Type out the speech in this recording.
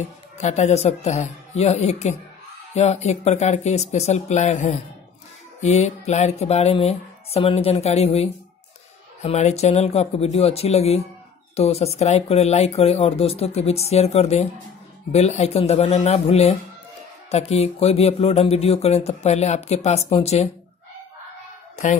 काटा जा सकता है। यह एक प्रकार के स्पेशल प्लायर हैं। ये प्लायर के बारे में सामान्य जानकारी हुई। हमारे चैनल को आपको वीडियो अच्छी लगी तो सब्सक्राइब करें, लाइक करें और दोस्तों के बीच शेयर कर दें। बेल आइकन दबाना ना भूलें ताकि कोई भी अपलोड हम वीडियो करें तो पहले आपके पास पहुंचे। Thanks.